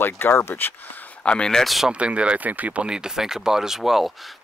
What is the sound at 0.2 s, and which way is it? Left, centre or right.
Speech, left.